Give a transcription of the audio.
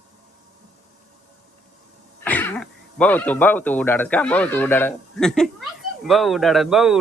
બહુ તું ઉડાડે કા, બહુ તું ઉડાડે, બહુ ઉડાડે, બહુ.